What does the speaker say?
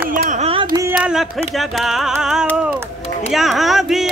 यहाँ भी अलख जगाओ, यहाँ भी।